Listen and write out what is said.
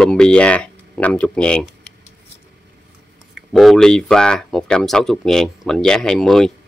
Colombia 50.000. Bolivar 160.000, mệnh giá 20.